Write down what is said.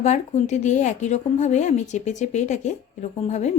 আবার খুন্তি দিয়ে একই রকমভাবে আমি চেপে চেপে এটাকে এরকমভাবে।